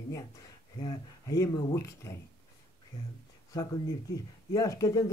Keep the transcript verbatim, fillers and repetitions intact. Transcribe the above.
Ne? Heyeme uç tari. Sakın nefti. Yaş keten.